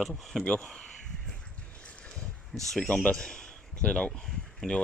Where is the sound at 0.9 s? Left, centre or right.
Centre.